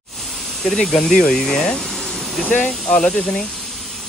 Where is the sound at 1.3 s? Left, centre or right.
Centre.